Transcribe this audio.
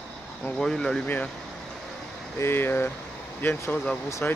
On voit la lumière. Et il y a une chose à vous, ça.